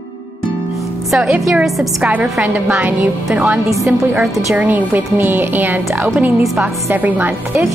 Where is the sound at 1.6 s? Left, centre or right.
Centre.